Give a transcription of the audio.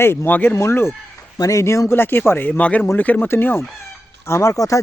এই মগের মুল্লুক, মানে এই নিয়মগুলা কে করে? মগের মুল্লুকের মতো নিয়ম। আমার কথা।